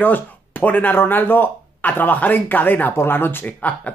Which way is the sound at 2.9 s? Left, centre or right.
Left.